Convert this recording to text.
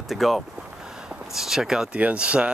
To go. Let's check out the inside.